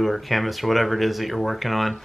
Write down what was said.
or canvas or whatever it is that you're working on.